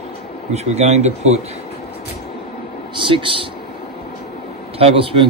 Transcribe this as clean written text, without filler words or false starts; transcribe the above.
which we're going to put 6 tablespoons.